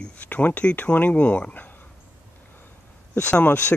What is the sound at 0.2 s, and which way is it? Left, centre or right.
Speech, left.